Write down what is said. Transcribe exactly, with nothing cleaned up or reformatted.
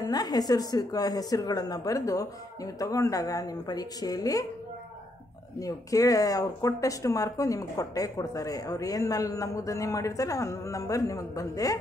ಹೆಸರು ಹೆಸರುಗಳನ್ನು ಬರೆದು ನೀವು ತಗೊಂಡಾಗ ನಿಮ್ಮ ಪರೀಕ್ಷೆಯಲ್ಲಿ ನೀವು ಕೇ ಅವ್ರು ಕೊಟ್ಟಷ್ಟು ಮಾರ್ಕು ನಿಮ್ಗೆ ಕೊಟ್ಟೇ ಕೊಡ್ತಾರೆ. ಅವ್ರು ಏನು ಮೇಲೆ ನಮೂದನೆ ಮಾಡಿರ್ತಾರೆ ಆ ನಂಬರ್ ನಿಮಗೆ ಬಂದೇ.